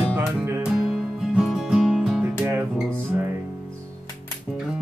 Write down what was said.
Under the devil's sights.